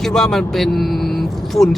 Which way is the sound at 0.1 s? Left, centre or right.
Centre.